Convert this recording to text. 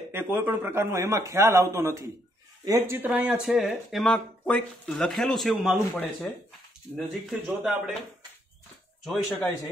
એ કોઈ પણ પ્રકારનો એમાં ખ્યાલ આવતો નથી. એક ચિત્ર અહીંયા છે, એમાં કોઈક લખેલું છે એવું માલુમ પડે છે. નજીકથી જોતા આપણે જોઈ શકાય છે.